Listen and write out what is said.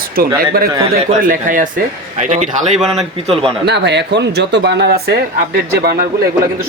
Stone একবারে খোদাই করে লেখাই আছে। আর এটা কি ঢালাই বানার নাকি পিতল বানার? না ভাই, এখন যত বানার আছে আপডেট যে বানারগুলো, এগুলো কিন্তু।